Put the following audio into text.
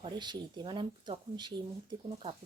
ঘরের সিঁড়িতে, মানে আমি তখন সেই মুহূর্তে কোনো কাপড়।